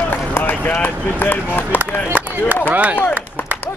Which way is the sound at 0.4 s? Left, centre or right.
Left.